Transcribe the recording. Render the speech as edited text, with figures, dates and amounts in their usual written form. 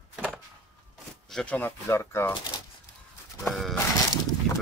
Rzeczona pilarka.